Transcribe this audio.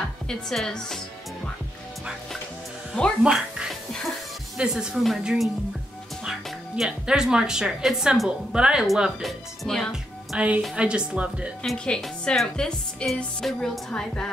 It says Mark. Mark. Mark. Mark. This is for my dream. Mark. Yeah, there's Mark's shirt. It's simple, but I loved it. Like, I just loved it. Okay, so this is the real tie back.